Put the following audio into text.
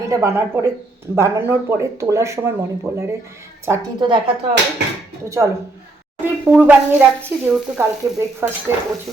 এটা বানানোর পরে তোলার সময় মনে পড়লো, আরে চাটনি তো দেখাতে হবে। তো চলো পুর বানিয়ে রাখছি, যেহেতু কালকে ব্রেকফাস্টে কচুরি।